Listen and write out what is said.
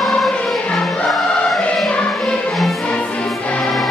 Gloria, Gloria in excelsis.